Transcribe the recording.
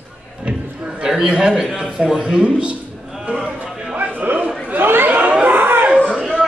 There you have it, the four Who's.